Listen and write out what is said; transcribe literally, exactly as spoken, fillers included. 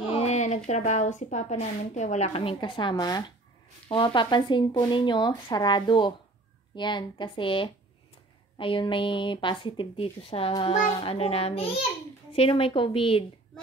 Yan, nagtrabaho si Papa namin kaya wala kaming kasama. Kung mapapansin po ninyo, sarado. Yan, kasi ayun, may positive dito sa may ano namin. Sino may COVID?